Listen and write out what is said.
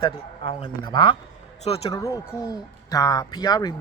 သတ်တွေအားလုံးလည်းမင်္ဂလာပါ။ဆိုတော့ကျွန်တော်တို့အခုဒါ PR တွေ။